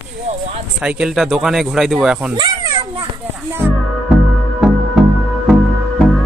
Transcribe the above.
সাইকেলটা দোকানে ঘোরাই দেবো এখন।